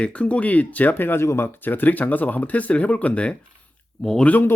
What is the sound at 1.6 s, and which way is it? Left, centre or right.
Speech, left.